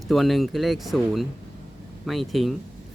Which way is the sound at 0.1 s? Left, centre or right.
Centre.